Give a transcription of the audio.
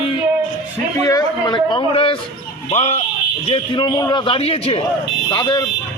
CPA মানে কংগ্রেস বা যে তৃণমূলরা দাঁড়িয়েছে তাদের।